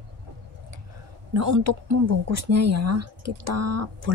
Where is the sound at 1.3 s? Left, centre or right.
Right.